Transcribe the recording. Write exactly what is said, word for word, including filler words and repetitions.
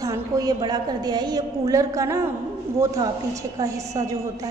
थान को ये बड़ा कर दिया है। ये कूलर का ना वो था पीछे का हिस्सा जो होता है।